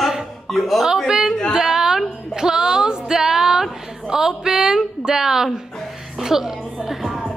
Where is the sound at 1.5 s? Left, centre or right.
Centre.